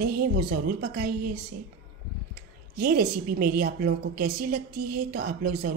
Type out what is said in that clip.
हैं वो ज़रूर पकाइए इसे। ये रेसिपी मेरी आप लोगों को कैसी लगती है तो आप लोग ज़रूर।